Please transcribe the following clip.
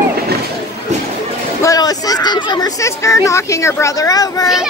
Little assistance from her sister, knocking her brother over.